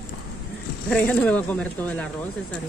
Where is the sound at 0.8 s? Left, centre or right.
Centre.